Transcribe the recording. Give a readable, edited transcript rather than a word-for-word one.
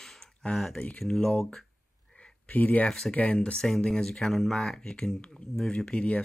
that you can log. PDFs, again, the same thing as you can on Mac. You can move your PDFs.